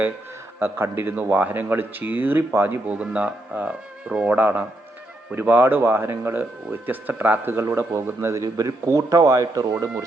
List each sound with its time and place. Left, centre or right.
0.6 s a man's voice: right
8.4 s a man's voice: right